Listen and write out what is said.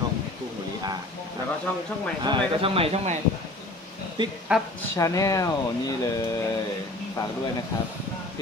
ช่องคู่หูรีอา แล้วก็ช่องใหม่ช่องใหม่ ก็ช่องใหม่ช่องใหม่ Pick Up Channel นี่เลยฝากด้วยนะครับ